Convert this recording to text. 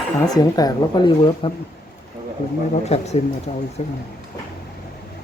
หาเสียงแตกแล้วก็ reverb ครับ หรือไม่ก็cab sim อาจจะเอาอีกสักอัน